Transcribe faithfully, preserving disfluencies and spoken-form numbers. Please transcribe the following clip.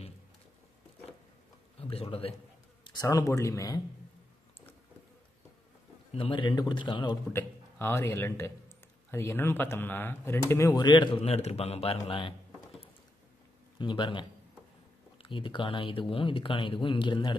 எப்படி சொல்கிறது, சரவண போர்ட்லேயுமே இந்த மாதிரி ரெண்டு கொடுத்துருக்காங்களா அவுட்புட்டு ஆறு எல்லுன்ட்டு. அது என்னென்னு பார்த்தோம்னா ரெண்டுமே ஒரே இடத்துல இருந்து எடுத்திருப்பாங்க. பாருங்களேன், இங்கே பாருங்கள், இதுக்கான இதுவும் இதுக்கான இதுவும் இங்கிருந்து.